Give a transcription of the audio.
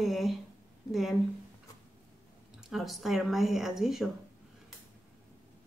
Hair, then I'll style my hair as usual.